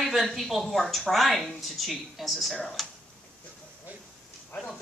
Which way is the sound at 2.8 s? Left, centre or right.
Centre.